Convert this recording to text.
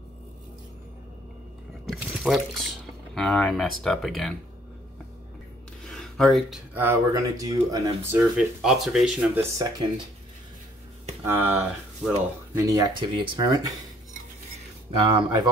Flipped. I messed up again. All right, we're gonna do an observation of the second little mini activity experiment. I've